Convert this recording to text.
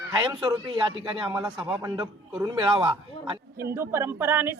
कायमस्वरूपी या ठिकाणी आम्हाला सभामंडप करून मिळावा आणि हिंदू परंपरा आणि.